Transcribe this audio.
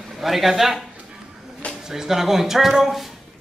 Everybody got that? So he's gonna go in turtle.